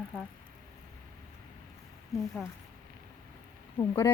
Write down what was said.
นะคะ นี่ค่ะ ผมก็ได้